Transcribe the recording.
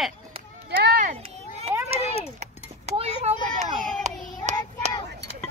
Dad! Amity! Pull your helmet down. Let's go.